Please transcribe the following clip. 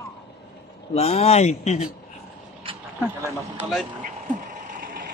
Lai.